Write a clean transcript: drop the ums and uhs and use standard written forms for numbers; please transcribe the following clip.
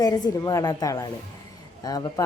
വരെ സിനിമ കാണാത്ത ആളാണ്. അപ്പോൾ.